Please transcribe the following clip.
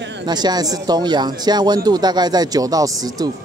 那现在是东阳，现在温度大概在9到10度。